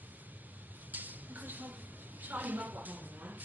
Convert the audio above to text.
ไม่ค่อยชอบชอบอันนี้มากกว่า หอมนะ